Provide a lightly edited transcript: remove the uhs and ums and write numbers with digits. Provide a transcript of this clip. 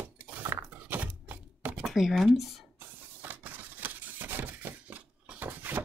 Three rooms.